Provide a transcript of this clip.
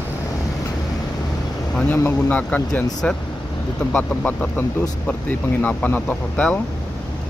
Hanya menggunakan genset di tempat-tempat tertentu seperti penginapan atau hotel.